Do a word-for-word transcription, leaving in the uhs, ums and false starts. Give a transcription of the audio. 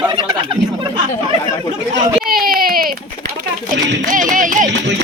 ಏ, ಏ, ಏ.